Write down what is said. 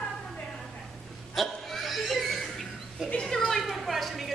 Come down, okay. It's just a really quick question because.